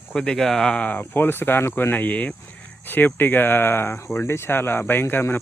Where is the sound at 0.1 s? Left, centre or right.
Centre.